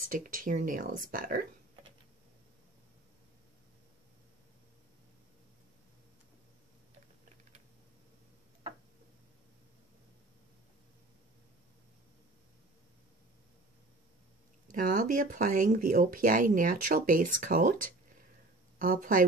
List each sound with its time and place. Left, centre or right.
0.1 s speech: right
14.7 s speech: right